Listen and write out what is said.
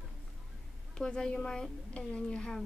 Blue Valumite, and then you have